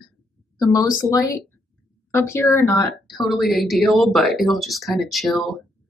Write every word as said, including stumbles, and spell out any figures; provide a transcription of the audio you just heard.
the most light up here. Not totally ideal, but it'll just kind of chill.